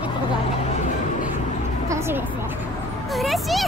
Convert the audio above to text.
ってことなんで楽しみですね。嬉しい。